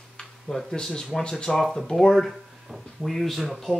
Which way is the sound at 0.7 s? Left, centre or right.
Centre.